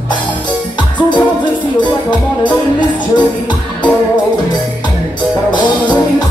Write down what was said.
Sometimes it feels like I'm on an endless journey. Oh, got a one-way.